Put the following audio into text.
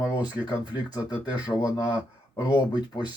Заморозки конфлікту — це те, що вона робить постійно.